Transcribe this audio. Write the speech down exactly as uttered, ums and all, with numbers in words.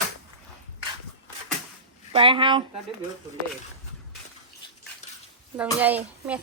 ไปเฮา ตาดึกๆคุณเด้ ลำไยแม่